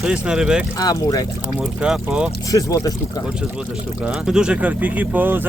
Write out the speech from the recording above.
To jest narybek. Amurek. Amurka po 3 zł sztuka. Po 3 zł sztuka. Duże karpiki po